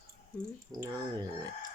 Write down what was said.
น้องอยู่นั่นแหละ